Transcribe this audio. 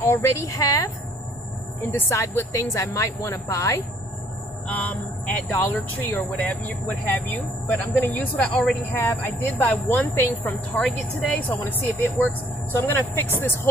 Already have and decide what things I might want to buy at Dollar Tree or what have you. But I'm going to use what I already have. I did buy one thing from Target today, so I want to see if it works. So I'm going to fix this whole